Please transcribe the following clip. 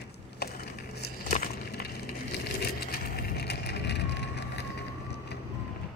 (no speech)